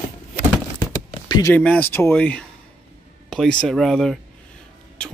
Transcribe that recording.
PJ Masks toy, playset rather.